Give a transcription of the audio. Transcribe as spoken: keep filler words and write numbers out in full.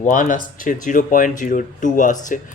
One আসছে, zero point zero two আসছে।